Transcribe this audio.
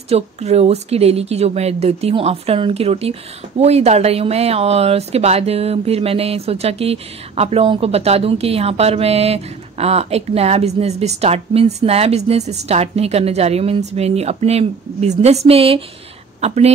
जो रोज़ की डेली की जो मैं देती हूँ आफ्टरनून की रोटी, वो ही डाल रही हूँ मैं। और उसके बाद फिर मैंने सोचा कि आप लोगों को बता दूँ कि यहाँ पर मैं एक नया बिजनेस भी स्टार्ट, मीन्स नया बिजनेस स्टार्ट नहीं करने जा रही हूँ, मीन्स मैं अपने बिजनेस में अपने।